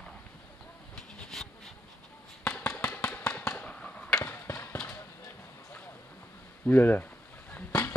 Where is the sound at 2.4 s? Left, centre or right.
Centre.